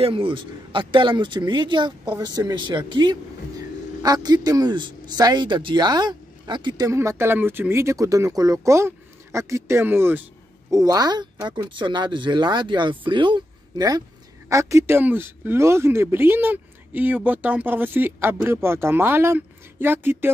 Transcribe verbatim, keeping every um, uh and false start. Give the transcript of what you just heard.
Temos a tela multimídia para você mexer aqui. Aqui temos saída de ar. Aqui temos uma tela multimídia que o dono colocou. Aqui temos o ar, ar-condicionado gelado e ar frio, né? Aqui temos luz neblina e o botão para você abrir o porta-mala. E aqui temos